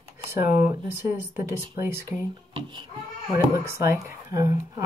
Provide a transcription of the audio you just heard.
So this is the display screen, what it looks like.